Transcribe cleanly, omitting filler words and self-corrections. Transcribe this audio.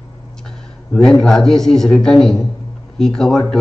When Rajesh is returning, he covered